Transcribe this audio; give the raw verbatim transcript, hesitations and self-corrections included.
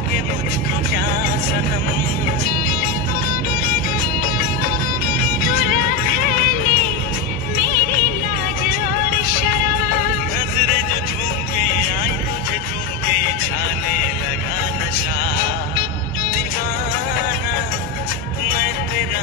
के मुझको क्या सनम। तू रख ले मेरी लाज और शर्म। नजरें जो झूम के आई तुझे चूम के छाने लगा नशा। दीवाना मैं तेरा।